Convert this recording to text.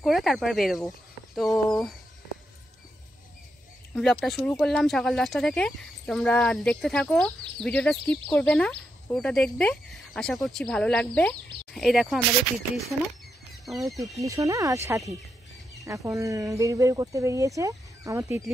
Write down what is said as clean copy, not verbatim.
করে তারপরে বেরোবো। তো ব্লগটা শুরু করলাম সকাল 10টা থেকে, তোমরা দেখতে থাকো, ভিডিওটা স্কিপ করবে না, পুরোটা দেখবে, আশা করছি ভালো লাগবে। এই দেখো আমাদের তিতলি সোনা, আমাদের তিতলি সোনা আর সাথী এখন বেরু বেরু করতে বেরিয়েছে। আমার তিতলি।